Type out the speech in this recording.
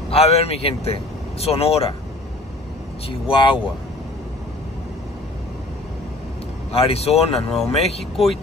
A ver, mi gente, Sonora, Chihuahua, Arizona, Nuevo México y